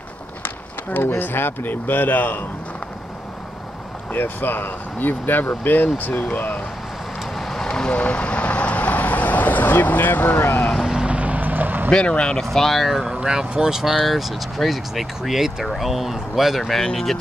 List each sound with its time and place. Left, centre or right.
0.9 s speech: left
4.1 s speech: left
7.3 s vehicle: centre; by 10.6 s left
11.0 s vehicle: right
11.9 s speech: centre
12.4 s speech: centre
13.9 s speech: centre